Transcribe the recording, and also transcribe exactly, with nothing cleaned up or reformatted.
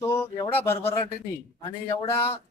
तो एवढा भरभराटीने आणि एवढा.